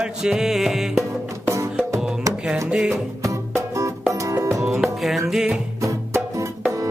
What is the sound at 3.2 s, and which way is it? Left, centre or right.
Music, right.